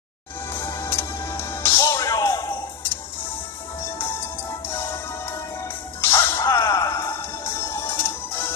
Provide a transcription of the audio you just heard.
Mario! Pac-Man!